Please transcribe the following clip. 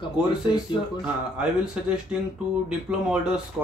Courses, I will suggesting to diploma holders.